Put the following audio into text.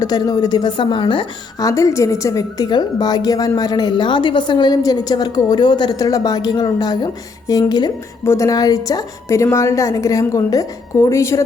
തരുന്ന ഒരു ദിവസമാണ്. അതിൽ ജനിച്ച വ്യക്തികൾ ഭാഗ്യവാന്മാരാണ്. എല്ലാ ദിവസങ്ങളിലും ജനിച്ചവർക്ക് ഓരോ തരത്തിലുള്ള ഭാഗ്യങ്ങളുണ്ടാകും. എങ്കിലും ബുധനാഴ്ച പെരുമാളുടെ അനുഗ്രഹം കൊണ്ട് കോടീശ്വര